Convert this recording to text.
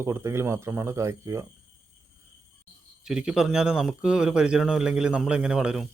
കൊടുത്തെങ്കിൽ മാത്രമാണ് കായ്ക്കുക. ചുരുക്കി പറഞ്ഞാൽ നമുക്ക് ഒരു പരിചരണം ഇല്ലെങ്കിൽ നമ്മളെങ്ങനെ വളരും?